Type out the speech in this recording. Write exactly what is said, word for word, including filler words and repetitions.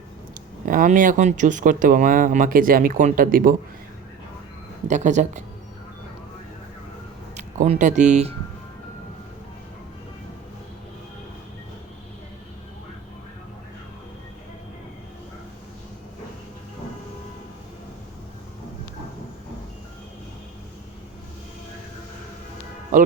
আমি এখন চুজ করতে হবে আমাকে যে আমি কোনটা দিব। দেখা যাক কোনটা দিই।